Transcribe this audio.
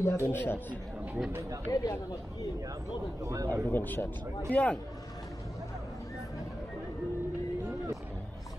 Even shirt. Really? Even shirt. Young.